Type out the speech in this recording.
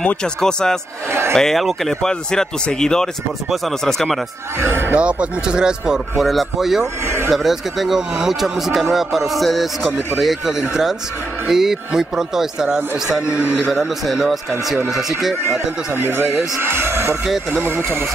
Muchas cosas, algo que le puedas decir a tus seguidores y por supuesto a nuestras cámaras. No, pues muchas gracias por el apoyo. La verdad es que tengo mucha música nueva para ustedes con mi proyecto de Intrans y muy pronto están liberándose de nuevas canciones. Así que atentos a mis redes porque tenemos mucha música.